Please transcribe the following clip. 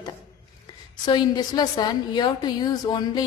So in this lesson you have to use only